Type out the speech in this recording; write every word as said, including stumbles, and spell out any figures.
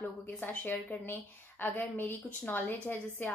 लोगों के साथ शेयर करने। अगर मेरी कुछ नॉलेज है जिससे।